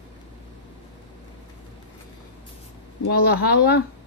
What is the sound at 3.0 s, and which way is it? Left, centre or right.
Speech, left.